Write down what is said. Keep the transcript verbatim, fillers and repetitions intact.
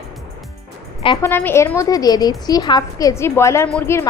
এখন আমি এর মধ্যে দিয়ে দিচ্ছি half KG broiler মুরগির।